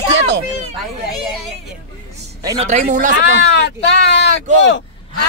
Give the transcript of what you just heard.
Quieto. Ahí nos traímos un lazo. ¡Ataco!